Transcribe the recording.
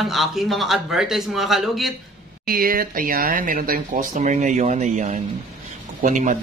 Ang aking mga advertise, mga kalugit. Ayan, meron tayong customer ngayon. Ayan. Kukunin Madam.